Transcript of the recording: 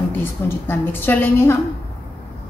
Teaspoon जितना mixture लेंगे हम।